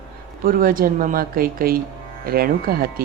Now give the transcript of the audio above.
પૂર્વજન્મમાં કઈ કઈ રેણુકા હતી.